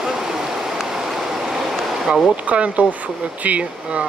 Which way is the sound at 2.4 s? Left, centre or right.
Right.